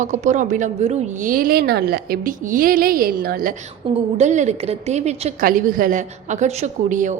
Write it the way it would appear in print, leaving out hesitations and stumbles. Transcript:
பார்க்க போகிறோம் அப்படின்னா, வெறும் 7 நாளில், எப்படி 7 நாளில் உங்கள் உடலில் இருக்கிற தேவையற்ற கழிவுகளை அகற்றக்கூடிய.